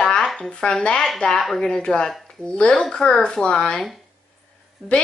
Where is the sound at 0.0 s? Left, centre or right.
Centre.